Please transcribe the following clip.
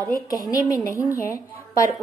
कहने में नहीं है, पर।